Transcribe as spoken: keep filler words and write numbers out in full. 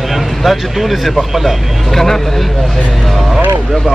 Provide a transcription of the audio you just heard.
دا چې تونې سه په خپله کنه. او بیا.